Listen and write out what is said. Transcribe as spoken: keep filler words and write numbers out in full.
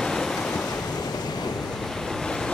(no speech)